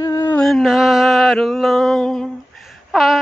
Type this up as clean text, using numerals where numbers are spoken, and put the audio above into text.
are not alone.